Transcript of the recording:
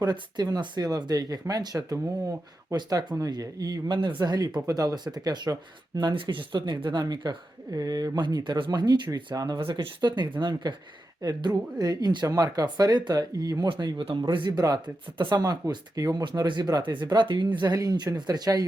Коерцитивна сила, в деяких менша, тому ось так воно є. І в мене взагалі попадалося таке, що на низькочастотних динаміках магніти розмагнічуються, а на високочастотних динаміках інша марка ферита, і можна його там розібрати. Це та сама акустика, його можна розібрати і зібрати, і він взагалі нічого не втрачає.